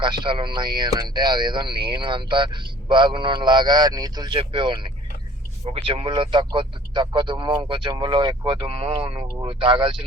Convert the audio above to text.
కష్టాలున్నాయి అనంటే అదేదో నేను అంతా బాగున్నోనిలాగా నీతులు చెప్పేవాడిని. ఒక చెంబులో తక్కువ తక్కువ దుమ్ము, ఇంకో చెంబులో ఎక్కువ దుమ్ము, నువ్వు తాగాల్సిన.